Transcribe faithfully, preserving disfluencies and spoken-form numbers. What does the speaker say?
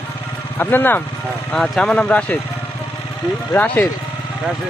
আপনার নাম? আচ্ছা, আমার নাম রাশেদ। রাশেদ। রাশেদ।